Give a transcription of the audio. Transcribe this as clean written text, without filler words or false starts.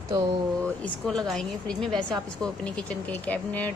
तो इसको लगाएंगे फ्रिज में। वैसे आप इसको अपने किचन के कैबिनेट।